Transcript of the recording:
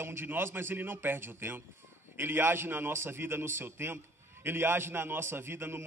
Um de nós, mas Ele não perde o tempo. Ele age na nossa vida no seu tempo. Ele age na nossa vida no